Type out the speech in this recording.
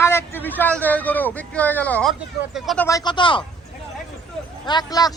আর একটি বিশাল দেহের গরু বিক্রি হয়ে গেল হরদপুর। কত ভাই, কত? 1 লাখ।